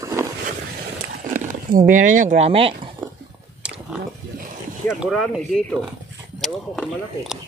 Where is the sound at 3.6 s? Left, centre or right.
Centre.